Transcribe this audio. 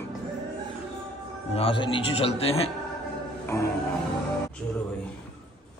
यहाँ से नीचे चलते हैं। चलो भाई।